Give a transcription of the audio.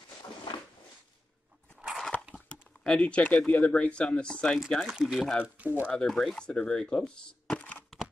And do check out the other breaks on the site, guys. We do have 4 other breaks that are very close.